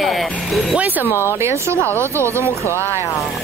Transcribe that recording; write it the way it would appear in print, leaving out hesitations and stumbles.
为什么连舒跑都做得这么可爱啊？